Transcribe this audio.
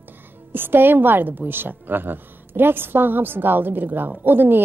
İstəyim vardı bu işə. Aha. Rəqs falan hamısı qaldı bir qırağa. O da niyə?